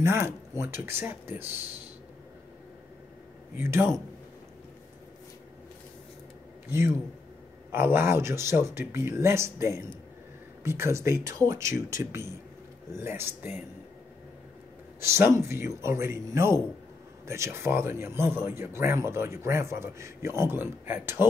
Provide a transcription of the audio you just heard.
Not want to accept this. You don't. You allowed yourself to be less than because they taught you to be less than. Some of you already know that your father and your mother, your grandmother, your grandfather, your uncle had told